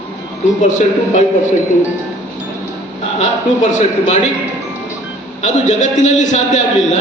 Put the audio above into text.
2%, 5%, 2% ಮಾಡಿ ಅದು ಜಗತ್ತಿನಲ್ಲಿ ಸಾಧ್ಯ ಆಗಲಿಲ್ಲ.